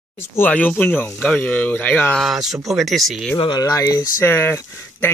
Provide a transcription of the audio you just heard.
Facebook 啊，要歡容，咁要睇下 support 嘅 tips，不個 like share。